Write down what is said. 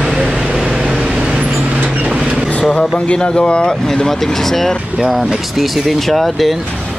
So habang ginagawa, may dumating si sir. Yan, XTC din siya. Then